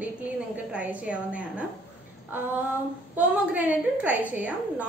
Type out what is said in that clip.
Completely നിങ്ങൾക്ക് try ചെയ്യാവുന്നതാണ്. പോമോഗ്രാനൈറ്റും try ചെയ്യാം.